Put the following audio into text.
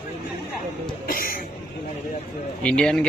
Indian.